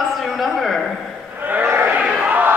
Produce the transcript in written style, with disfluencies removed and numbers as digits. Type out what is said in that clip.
Costume number.